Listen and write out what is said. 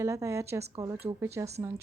ఎలా తయారు చేసుకోవాలో చూపించేస్తున్నాను.